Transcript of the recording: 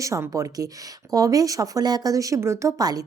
সম্পর্কে। কবে সফলা একাদশী ব্রত পালিত?